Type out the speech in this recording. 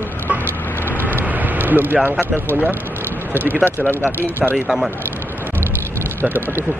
Belum diangkat teleponnya, jadi kita jalan kaki cari taman. Sudah dapet itu.